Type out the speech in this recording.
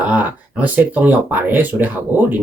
နော် 13 ယောက်ပါတယ်ဆိုတဲ့ဟာကို ဒီ